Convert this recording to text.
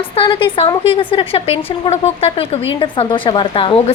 സംസ്ഥാനത്തെ സാമൂഹിക സുരക്ഷ പെൻഷൻ ഗുണഭോക്താക്കൾക്ക് വീണ്ടും സന്തോഷ വാർത്ത. ഓഗസ്റ്റ്.